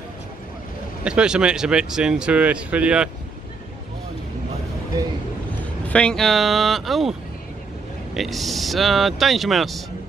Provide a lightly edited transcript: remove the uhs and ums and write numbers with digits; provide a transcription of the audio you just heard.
Let's put some extra bits into this video. I think, oh, it's Danger Mouse.